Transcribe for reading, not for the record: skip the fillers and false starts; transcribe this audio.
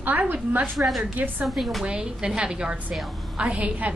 I would much rather give something away than have a yard sale. I hate having